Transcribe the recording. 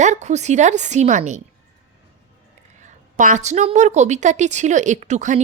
খুশির আর সীমা নেই। 5 নম্বর কবিতাটি ছিল একটুখানি।